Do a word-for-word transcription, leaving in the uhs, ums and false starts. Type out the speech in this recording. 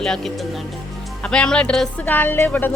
ആക്കി തിന്നുണ്ട്. അപ്പോൾ നമ്മളെ ഡ്രസ്സ് കാണല് ഇവിടെ.